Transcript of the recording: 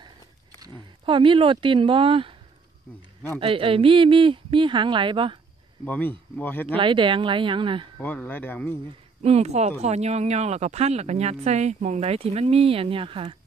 พ่อมีโรตีนบ่ งาม มีหางไหลบ่ บ่มี บ่เฮ็ดหยัง ไหลแดงไหลหยังนะ โอ้ ไหลแดงมีอยู่ พ่อยองๆ แล้วก็พันแล้วก็ยัดใส่หม่องใดที่มันมีอันเนี้ยค่ะ